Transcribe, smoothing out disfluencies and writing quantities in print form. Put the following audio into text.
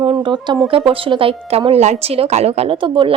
রোদটা মুখে পড়ছিল, তাই কেমন লাগছিল কালো কালো। তো বললাম।